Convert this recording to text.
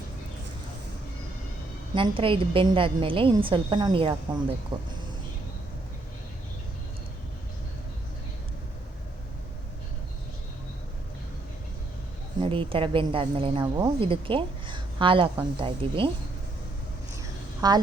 ನಂತರ ಇದು ಬೆಂದಾದಮೇಲೆ ಇನ್ನು ಸ್ವಲ್ಪ ನಾವು ನೀರು ಹಾಕ್ಕೊಬೇಕು. ನೋಡಿ, ಈ ಥರ ಬೆಂದಾದಮೇಲೆ ನಾವು ಇದಕ್ಕೆ ಹಾಲು ಹಾಕ್ಕೊತಾ ಇದ್ದೀವಿ. ಹಾಲು.